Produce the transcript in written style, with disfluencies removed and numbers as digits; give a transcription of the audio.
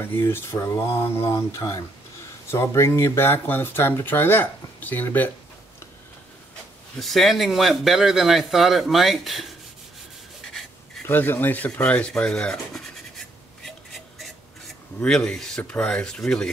Used for a long, long time. So I'll bring you back when it's time to try that. See you in a bit. The sanding went better than I thought it might. Pleasantly surprised by that. Really surprised, really.